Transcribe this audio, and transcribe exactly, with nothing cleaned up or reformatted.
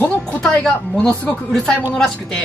この個体がものすごくうるさいものらしくて、